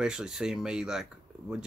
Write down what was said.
Especially seeing me like.